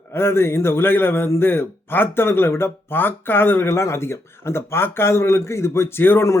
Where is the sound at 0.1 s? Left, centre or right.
Left.